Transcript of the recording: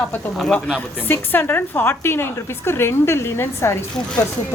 49 ரூபா. 649 ருபீஸ்க்கு ரெண்டு linen sorry. Super super.